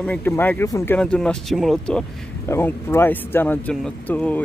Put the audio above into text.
আমি একটি মাইক্রোফোন কেনার জন্য আসছি মূলত, এবং প্রাইস জানার জন্য। তো।